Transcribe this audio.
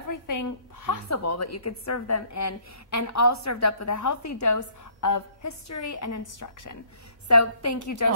Everything possible that you could serve them in, and all served up with a healthy dose of history and instruction. So thank you, Joe.